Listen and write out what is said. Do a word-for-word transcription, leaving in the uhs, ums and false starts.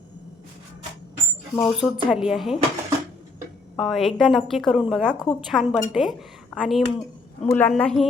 मऊसूद झाली आहे. एकदा नक्की करून बघा, खूप छान बनते आणि मुलांनाही.